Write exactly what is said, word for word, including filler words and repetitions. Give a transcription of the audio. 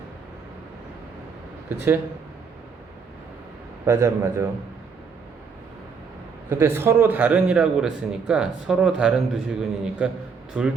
그치? 맞아, 안 맞아? 근데 서로 다른이라고 그랬으니까 서로 다른 두 실근이니까 둘.